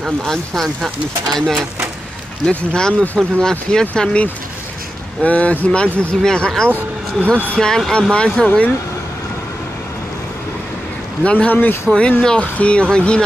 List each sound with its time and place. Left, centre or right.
0.2 s speech: centre
2.5 s speech: centre
6.2 s speech: centre; by 8.7 s left
11.2 s speech: left
11.9 s speech: centre